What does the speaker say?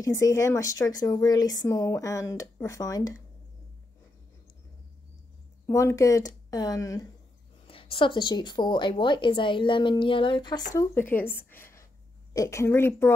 You can see here my strokes are all really small and refined. One good substitute for a white is a lemon yellow pastel, because it can really